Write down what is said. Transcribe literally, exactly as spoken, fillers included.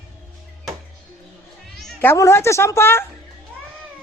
কেমন হয়েছে শম্পা?